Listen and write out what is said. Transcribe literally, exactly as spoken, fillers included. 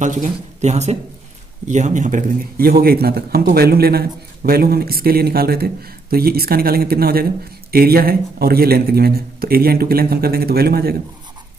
निकाल चुके हैं, तो यहाँ से ये हम यहाँ पे रख देंगे। ये हो गया इतना तक। हमको वॉल्यूम लेना है, वॉल्यूम हम इसके लिए निकाल रहे थे, तो ये इसका निकालेंगे कितना हो जाएगा, एरिया है और ये लेंथ गिवन है, तो एरिया इंटू के लेंथ हम कर देंगे तो वॉल्यूम आ जाएगा।